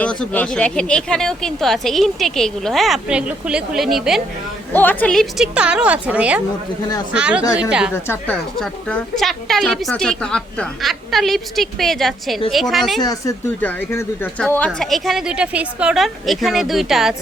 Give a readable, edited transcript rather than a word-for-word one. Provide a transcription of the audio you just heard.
এই যে দেখেন, এখানেও কিন্তু আছে ইনটেক এগুলো। হ্যাঁ, আপনি এগুলো খুলে খুলে নেবেন। ও আচ্ছা, লিপস্টিক তো আরো আছে ভাইয়া। এখানে আছে দুইটা, এখানে আরো দুইটা। দুইটা, চারটা, চারটা, চারটা লিপস্টিক, চারটা, আটটা। আটটা লিপস্টিক পেয়ে যাচ্ছেন এখানে। আছে দুইটা, এখানে দুইটা, চারটা। ও আচ্ছা, এখানে দুইটা ফেস পাউডার, এখানে দুইটা আছে।